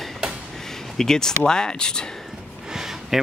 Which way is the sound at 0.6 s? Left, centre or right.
Centre.